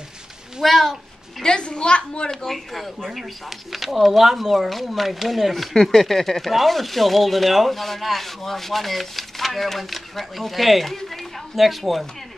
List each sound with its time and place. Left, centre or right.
0.6 s speech: centre
1.4 s a child's voice: left
2.4 s speech: centre